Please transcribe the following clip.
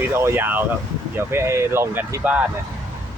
วิดีโอยาวครับ เดี๋ยวไปลงกันที่บ้านนะ